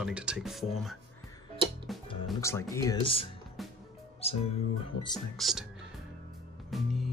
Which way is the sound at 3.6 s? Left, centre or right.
Centre.